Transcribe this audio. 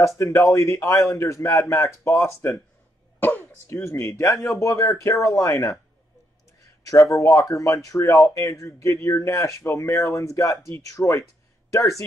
Justin Dolly, the Islanders, Mad Max, Boston. Excuse me. Daniel Boisvert, Carolina. Trevor Walker, Montreal. Andrew Goodyear, Nashville. Maryland's got Detroit. Darcy